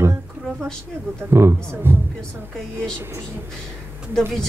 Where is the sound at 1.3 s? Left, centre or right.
Right.